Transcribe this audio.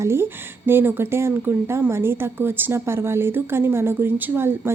నేను ఒకటే అనుకుంటా, మనీ తక్కువ వచ్చినా పర్వాలేదు, కానీ మన గురించి వాళ్ళు.